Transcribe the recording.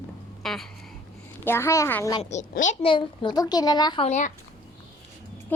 อ่ะ เดี๋ยวให้อาหารมันอีกเม็ดนึง หนูต้องกินแล้วนะคราวเนี้ย